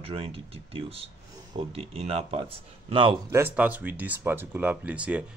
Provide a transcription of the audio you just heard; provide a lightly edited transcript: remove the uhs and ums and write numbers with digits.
Drawing the details of the inner parts. Now let's start with this particular place here.